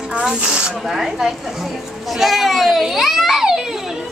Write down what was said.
Yay!